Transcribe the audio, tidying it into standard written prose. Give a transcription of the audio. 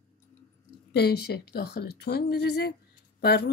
به این شکل داخل تنگ می‌ریزیم و.